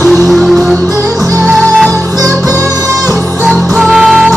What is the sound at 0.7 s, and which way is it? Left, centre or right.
Music, right.